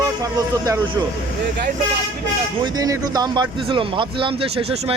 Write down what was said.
সর্বোচ্চ 1300। দুই দিন একটু দাম বাড়তেছিল, ভাবছিলাম যে শেষের সময়।